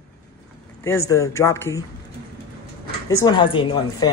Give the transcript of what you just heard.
There's the drop key. This one has the annoying fan.